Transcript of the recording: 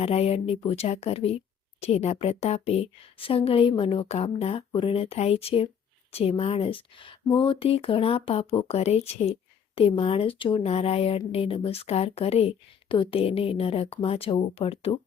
નારાયણની પૂજા કરવી, જેના પ્રતાપે સંઘળી મનોકામના પૂર્ણ થાય છે. જે માણસ મોહથી ઘણા પાપો કરે છે તે માણસ જો નારાયણને નમસ્કાર કરે તો તેને નરકમાં જવું પડતું.